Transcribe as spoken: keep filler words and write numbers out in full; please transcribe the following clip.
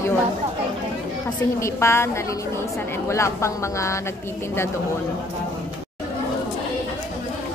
Yun. Kasi hindi pa nalilinisan and wala pang mga nagtitinda doon.